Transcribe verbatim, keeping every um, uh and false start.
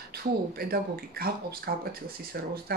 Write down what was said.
თუ პედაგოგი გაყოფს გაკვეთილს ისე, რომ.